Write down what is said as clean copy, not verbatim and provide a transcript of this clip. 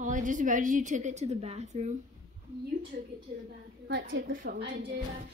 I just imagine you took it to the bathroom. You took it to the bathroom. Like, take the phone. I did.